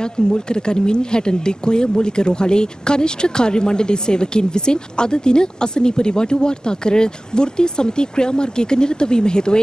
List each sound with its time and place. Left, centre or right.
0.0 s speech: left